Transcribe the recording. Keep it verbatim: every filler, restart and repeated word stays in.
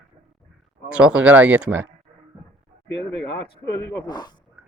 Çox qıra getmə. Benim ha, çıx özün otur.